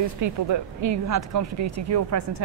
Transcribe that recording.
People that you had contributing to your presentation.